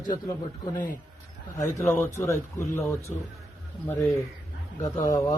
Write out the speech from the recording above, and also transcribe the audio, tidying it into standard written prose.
చేతిలో పట్టుకుని రైతులు అవ్వచ్చు, రైతు కూలీలు అవ్వచ్చు, మరి గత వారం.